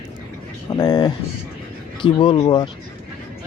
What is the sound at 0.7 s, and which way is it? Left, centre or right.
Speech, centre.